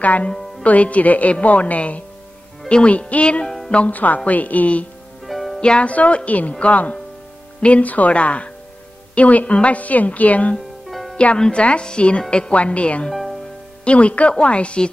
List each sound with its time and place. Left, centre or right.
0.0 s a woman's voice: left
3.4 s music: centre
3.7 s a woman's voice: left
5.2 s music: centre
5.6 s a woman's voice: left
10.9 s music: centre
11.5 s speech: left
13.1 s music: centre
13.8 s a woman's voice: left